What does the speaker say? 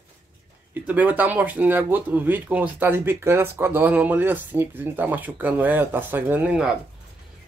E também vou estar mostrando em algum outro vídeo como você está desbicando as codornas de uma maneira simples, não está machucando ela, está sangrando nem nada.